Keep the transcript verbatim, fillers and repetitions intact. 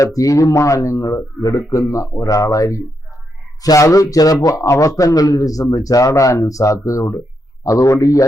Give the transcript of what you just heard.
തീരുമാനങ്ങൾ എടുക്കുന്ന ഒരാളായിരിക്കും. പക്ഷെ അത് ചിലപ്പോൾ അബദ്ധങ്ങളിൽ ചെന്ന് ചാടാനും സാധ്യതയുണ്ട്. അതുകൊണ്ട് ഈ.